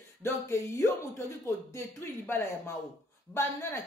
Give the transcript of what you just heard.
Donc yo moto oki kodétruire libala ya Mao banda na.